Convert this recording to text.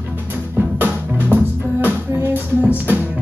It's the Christmas.